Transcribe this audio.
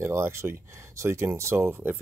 It'll actually, so you can, so if